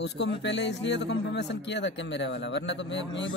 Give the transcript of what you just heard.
उसको मैं पहले इसलिए तो कंफर्मेशन किया था कैमरे वाला, वरना तो मैं।